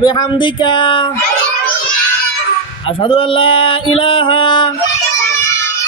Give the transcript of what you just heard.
বিহামদিকা আশহাদু আল্লা ইলাহা।